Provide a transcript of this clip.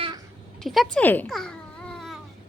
ঠিক আছে?